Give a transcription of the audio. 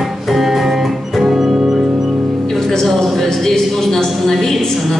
И вот, казалось бы, здесь нужно остановиться, надо.